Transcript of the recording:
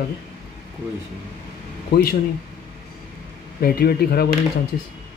कोई इशू नहीं। कोई इशू नहीं। बैटरी वैटरी ख़राब होने के चांसेस?